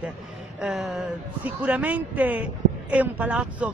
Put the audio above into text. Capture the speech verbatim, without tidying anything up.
Eh, sicuramente è un palazzo.